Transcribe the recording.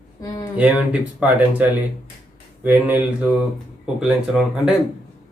ఏమేమి టిప్స్ పాటించాలి, వేడి నీళ్ళతో పుక్కిలించడం అంటే.